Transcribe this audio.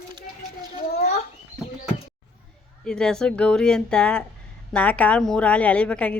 ಇದ್ರ ಹೆಸರು ಗೌರಿ ಅಂತ. ನಾಲ್ಕು ಆಳು ಮೂರು ಆಳು ಎಳಿಬೇಕಾಗಿ.